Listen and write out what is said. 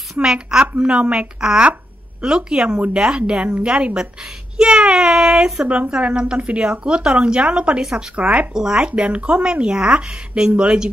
Make up no make up, look yang mudah dan gak ribet. Yeay! Sebelum kalian nonton video aku, tolong jangan lupa di subscribe, like, dan komen ya. Dan boleh juga.